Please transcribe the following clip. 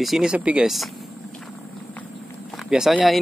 Di sini sepi guys. Biasanya.